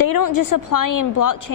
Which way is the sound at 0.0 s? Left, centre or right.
Left.